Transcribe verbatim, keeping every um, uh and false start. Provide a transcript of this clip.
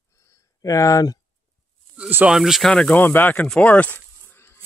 And so I'm just kind of going back and forth.